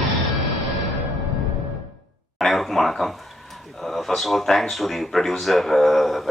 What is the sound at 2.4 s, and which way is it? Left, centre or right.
Speech, centre.